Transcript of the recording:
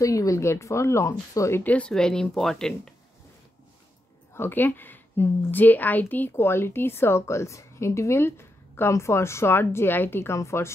You will get for long. So it is very important. Okay, JIT quality circles, it will come for short, JIT come for.